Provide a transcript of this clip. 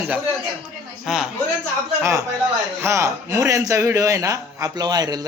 हा. हा, मुऱ्यांचा व्हिडिओ आहे ना आपला व्हायरल.